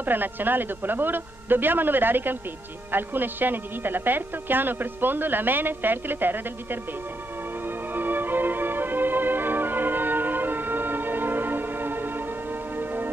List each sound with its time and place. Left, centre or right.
0.0 s a man's voice: right
7.6 s music: right